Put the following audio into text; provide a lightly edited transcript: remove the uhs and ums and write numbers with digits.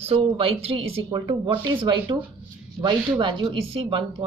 So y3 is equal to, what is y2? Y2 value is C 1.